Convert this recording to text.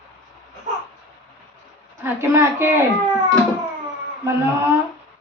Ake ma ake. Mano.